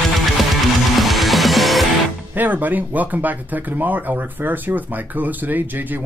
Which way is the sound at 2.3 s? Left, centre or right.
Right.